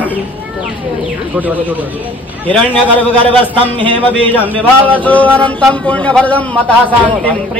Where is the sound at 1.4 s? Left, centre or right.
Centre.